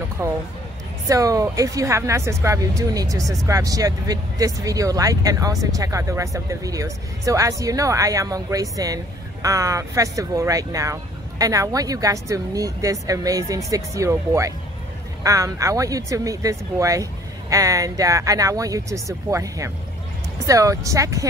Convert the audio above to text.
Nicole. So if you have not subscribed, you do need to subscribe, share this video, like, and also check out the rest of the videos. So as you know, I am on Grayson Festival right now, and I want you guys to meet this amazing 6-year-old boy. I want you to meet this boy, and I want you to support him. So check him.